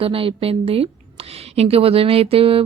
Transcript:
అయిపోయింది. ఇంకా ఉదయం అయితే.